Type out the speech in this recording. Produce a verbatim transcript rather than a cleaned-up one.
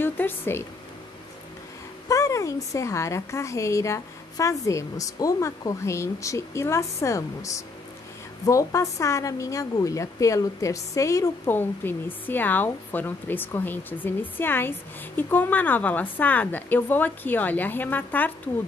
O terceiro. Para encerrar a carreira, fazemos uma corrente e laçamos. Vou passar a minha agulha pelo terceiro ponto inicial, foram três correntes iniciais, e com uma nova laçada, eu vou aqui, olha, arrematar tudo.